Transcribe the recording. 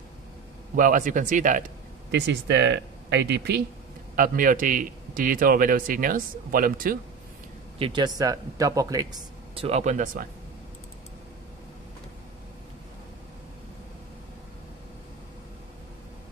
Well, as you can see that this is the ADP, Admiralty Digital Radio Signals Volume 2. You just double click to open this one.